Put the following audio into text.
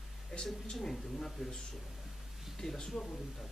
È semplicemente una persona che la sua volontà.